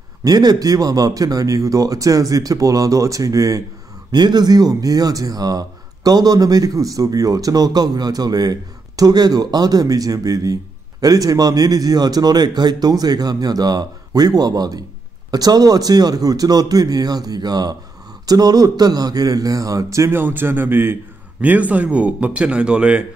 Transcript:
မြင်းနဲ့ပြေးပါမှဖြစ်နိုင်မည်ဟုသောအကြံအစည်ဖြစ်ပေါ်လာသောအချိန်တွင်မြင်းတစ်စီးကိုမြင်ရခြင်းဟာကောင်းသောနိမိတ်တစ်ခုဆိုပြီးတော့ကျွန်တော်ကောက်ယူတာကြောင့်လည်းထိုကဲ့သို့အားတက်မိခြင်းပေသည်။အဲ့ဒီချိန်မှာမြင်းနီကြီးဟာကျွန်တော်နဲ့ဂိုက်30ခမျှသာဝေးကွာပါသည်။အခြားသောအချင်းအရာတစ်ခုကျွန်တော်တွေ့မြင်ရသည်ကကျွန်တော်တို့တက်လာခဲ့တဲ့လမ်းဟာကျဉ်းမြောင်းကြမ်းတမ်းပြီးမြင်းဆိုင်ဖို့မဖြစ်နိုင်တော့လဲ။